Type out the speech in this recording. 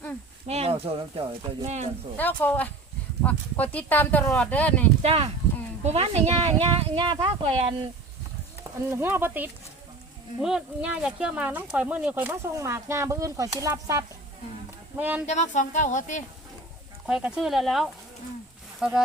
แม่น เล่าโซ่น้ำเจ้าเจ้าอยู่ แม่น กันโซ่ แล้วเขา ว่ากดติดตามตลอดเด้อนี่ จ้าเมื่อวานนี่ย่าพาข่อยอันเหือบ่ติด มื้อย่าอยากเคี่ยวหมากน้ำข่อยมื้อนี้ข่อยมาส่งหมากย่ามื้ออื่นข่อยสิรับทรัพย์ แม่น จะมัก29เหรอติ ข่อยก็ซื้อแล้วแล้ว เขาก็